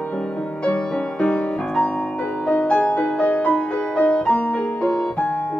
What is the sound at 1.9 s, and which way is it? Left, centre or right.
Music, left.